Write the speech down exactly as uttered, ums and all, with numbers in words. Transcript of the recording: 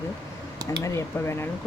அது மாதிரி எப்போ வேணாலும்.